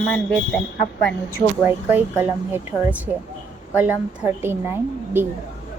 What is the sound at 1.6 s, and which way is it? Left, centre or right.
A woman's voice, centre.